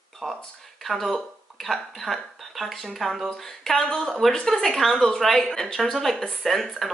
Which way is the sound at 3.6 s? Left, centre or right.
Centre.